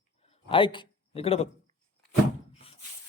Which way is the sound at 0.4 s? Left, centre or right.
Centre.